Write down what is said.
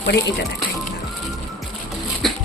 পরে এটা দেখাই।